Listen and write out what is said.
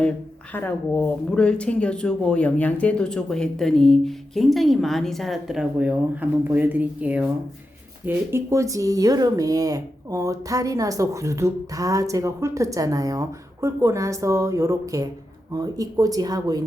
하라고 물을 챙겨주고 영양제도 주고 했더니 굉장히 많이 자랐더라고요. 한번 보여드릴게요. 예, 잇꽂이 여름에 탈이 나서 후두둑 다 제가 훑었잖아요. 훑고 나서 요렇게 잇꽂이 하고 있는.